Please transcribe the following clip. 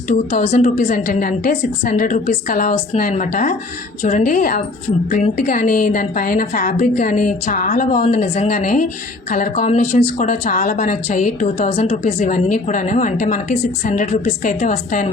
2000 rupees అంటండి. అంటే 600 రూపీస్కి అలా వస్తున్నాయి అనమాట. చూడండి, ఆ ప్రింట్ కానీ దానిపైన ఫ్యాబ్రిక్ కానీ చాలా బాగుంది నిజంగానే. కలర్ కాంబినేషన్స్ కూడా చాలా బాగా నచ్చాయి. 2000 రూపీస్ ఇవన్నీ కూడాను. అంటే మనకి 600 రూపీస్కి అయితే వస్తాయి.